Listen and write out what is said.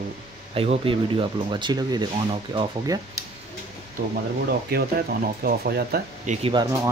I hope ये video आप लोगों को अच्छी लगी। देखो ऑन होके ऑफ हो गया, तो मदरबोर्ड ओके होता है तो on okay of हो जाता है, एक ही बार में ऑन।